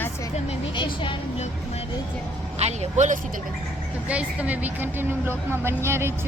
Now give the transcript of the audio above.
તમે બી બ્લોગમાં રહેજો. આલ્યો, બોલો શીતલબેન. તો ગાઈસ, તમે બી કન્ટિન્યુ બ્લોગમાં બન્યા રહેજો.